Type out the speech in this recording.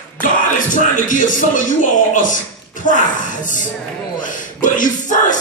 God is trying to give some of you all a surprise. But you first